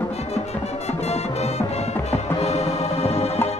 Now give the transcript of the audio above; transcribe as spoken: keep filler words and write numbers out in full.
(no speech)